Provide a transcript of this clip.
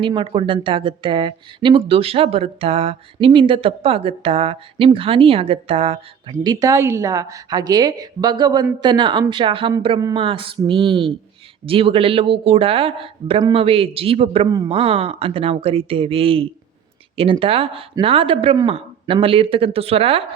ಮಾಡ್ಕೊಂಡಂತಾಗತ್ತೆ? ನಿಮಗೆ ದೋಷ ಬರುತ್ತಾ? ನಿಮ್ಮಿಂದ ತಪ್ಪಾಗತ್ತಾ? ನಿಮ್ಗೆ ಹಾನಿ ಆಗತ್ತಾ? ಖಂಡಿತ ಇಲ್ಲ. ಹಾಗೆ ಭಗವಂತನ ಅಂಶ ಅಹಂ ಬ್ರಹ್ಮಾಸ್ಮಿ, ಜೀವಗಳೆಲ್ಲವೂ ಕೂಡ ಬ್ರಹ್ಮವೇ, ಜೀವ ಬ್ರಹ್ಮ ಅಂತ ನಾವು ಕರಿತೇವೆ. ಏನಂತ? ನಾದ ಬ್ರಹ್ಮ, ನಮ್ಮಲ್ಲಿ ಇರ್ತಕ್ಕಂಥ ಸ್ವರ.